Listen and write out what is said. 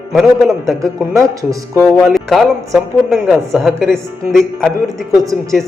మనోబలం తగ్గకుండా చూసుకోవాలి. కాలం సంపూర్ణంగా సహకరిస్తుంది. అభివృద్ధి కోసం చేసే